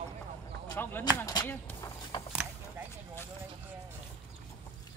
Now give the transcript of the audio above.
Con lính nó đang nhảy á.